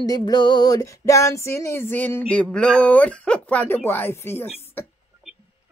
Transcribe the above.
The blood. Dancing is in the blood. Look at the boy face.